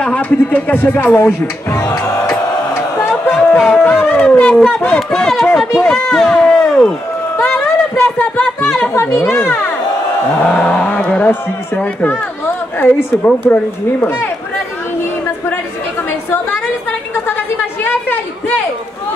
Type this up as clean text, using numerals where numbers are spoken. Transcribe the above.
Rápido e quem quer chegar longe. Barulho pra essa batalha, família! Barulho pra essa batalha, família! Ah, agora sim, certo. É isso, vamos por ordem de rima? É, por ordem de rimas, por ordem de quem começou. Barulhos para quem gostou das rimas de FLP!